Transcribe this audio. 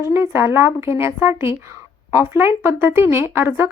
योजनेचा लाभ घेण्यासाठी ऑफलाईन पद्धतीने अर्ज.